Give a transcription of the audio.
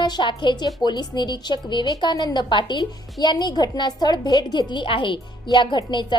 शाखेचे पोलीस निरीक्षक विवेकानंद पाटील यांनी घटनास्थळ भेट घेतली आहे. या घटनेचा